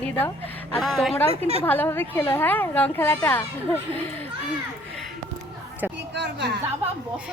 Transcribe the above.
দাও, আর তোমরাও কিন্তু ভালোভাবে খেলো, হ্যাঁ, রং খেলাটা। কি করবা?